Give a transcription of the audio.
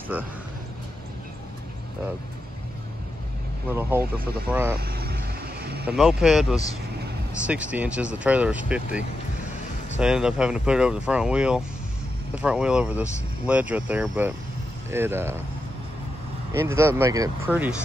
The little holder for the front. The moped was 60 inches, the trailer was 50. So I ended up having to put it over the front wheel over this ledge right there, but it ended up making it pretty